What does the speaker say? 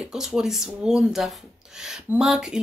God's word is wonderful. Mark.